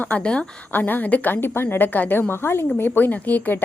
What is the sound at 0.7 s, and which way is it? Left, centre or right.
A woman's voice, left.